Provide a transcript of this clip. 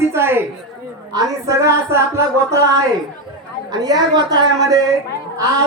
आहे आणि सगळं असं आपला गोताळा आहे आणि या गोताळ्यामध्ये आज.